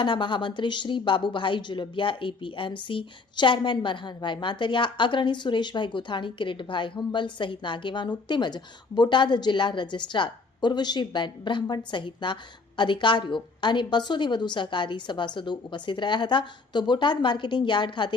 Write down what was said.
મહામંત્રી Shri Babubhai જુલબિયા, APMC chairman મરહાનભાઈ Matariya, અગ્રણી સુરેશભાઈ ગોથાણી, કિરીટભાઈ હુંબલ સહિતના આગેવાનો તેમજ બોટાદ જિલ્લા રજિસ્ટ્રાર ઉર્વશીબેન બ્રાહ્મણ સહિતના અધિકારીઓ અને 200થી વધુ સહકારી સભાસદો ઉપસ્થિત રહ્યા હતા. તો બોટાદ માર્કેટિંગ યાર્ડ ખાતે.